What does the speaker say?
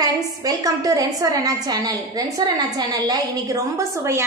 Friends, welcome to Renzo Rena channel. Renzo Rena சேனலில் இன்னைக்கு ரொம்ப சுவையான